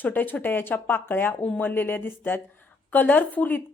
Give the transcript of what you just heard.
छोट्या छोट्या याच्या पाकळ्या उमललेल्या दिसतात. कलरफुल.